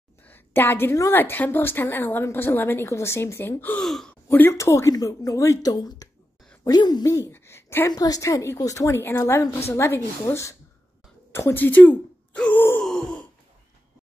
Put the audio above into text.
Dad, did you know that 10 plus 10 and 11 plus 11 equal the same thing? What are you talking about? No, they don't. What do you mean? 10 plus 10 equals 20 and 11 plus 11 equals 22.